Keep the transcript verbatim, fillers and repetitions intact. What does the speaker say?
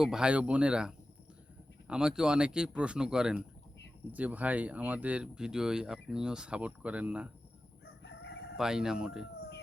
ভাই ও বোনেরা, আমাকে অনেকেই প্রশ্ন করেন যে ভাই, আমাদের ভিডিওয় আপনিও সাপোর্ট করেন না, পাই না মোটে।